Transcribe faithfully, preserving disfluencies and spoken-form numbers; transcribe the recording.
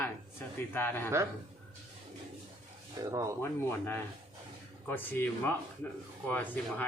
สติตานะฮะ ฮะ เออห้อง ม้วนม้วนนะ ก็ชีมะก็สิมหา